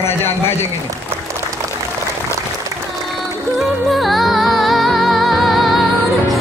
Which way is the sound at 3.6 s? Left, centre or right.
Centre.